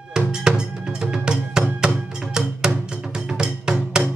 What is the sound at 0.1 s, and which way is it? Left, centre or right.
Music, centre.